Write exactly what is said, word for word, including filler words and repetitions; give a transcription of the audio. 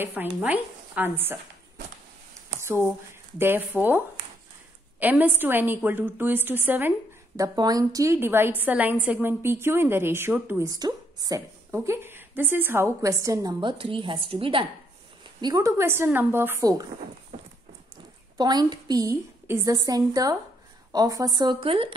Find my answer. So therefore, M is to N equal to two is to seven. The point T divides the line segment P Q in the ratio two is to seven. Okay, this is how question number three has to be done. We go to question number four. Point P is the center of a circle.